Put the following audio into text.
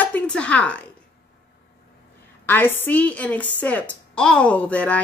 Nothing to hide. I see and accept all that I